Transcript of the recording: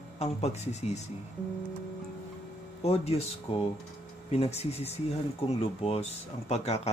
Ang pagsisisi. O Diyos ko, pinagsisisihan kong lubos ang pagkaka